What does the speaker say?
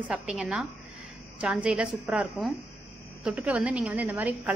சாப்பிட்டீங்கன்னா சான்ஸே இல்லை, சூப்பராக இருக்கும். தொட்டுக்க வந்து நீங்கள் வந்து இந்த மாதிரி.